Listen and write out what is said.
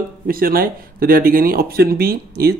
Question आहे. तर या ठिकाणी option B is.